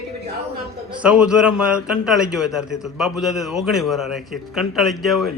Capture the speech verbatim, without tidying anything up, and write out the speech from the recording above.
ચૌદ વર્ષમાં કંટાળી ગયો હોય ત્યારથી તો બાબુ દાદા ઓગણી વરા રાખી, કંટાળી ગયા હોય ને.